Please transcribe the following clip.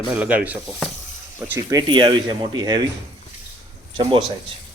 તમે લગાવી શકો. પછી પેટી આવી છે મોટી, heavy jumbo size.